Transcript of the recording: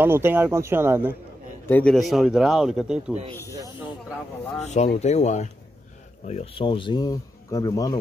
Só não tem ar-condicionado, né? Tem direção hidráulica, tem tudo. Tem direção, trava lá. Só não tem o ar. Aí, ó, somzinho, câmbio manual.